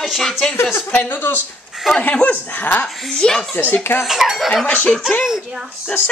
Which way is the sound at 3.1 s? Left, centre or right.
Centre.